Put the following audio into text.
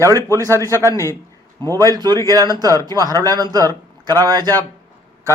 यावेळी पोलीस अधीक्षकांनी मोबाईल चोरी गेल्यानंतर किंवा हरवल्यानंतर करावयाच्या.